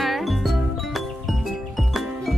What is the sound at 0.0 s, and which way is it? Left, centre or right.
Music, centre.